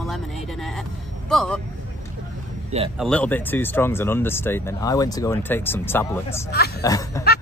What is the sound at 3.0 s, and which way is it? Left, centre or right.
Speech, centre.